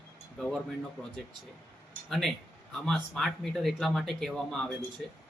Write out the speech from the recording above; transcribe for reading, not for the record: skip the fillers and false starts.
ગવર્મેન્ટનો project છે અને આમાં સ્માર્ટ મીટર એટલા માટે કહેવામાં આવેલું છે.